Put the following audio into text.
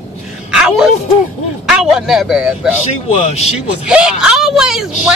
I wasn't that bad though. She was. He always.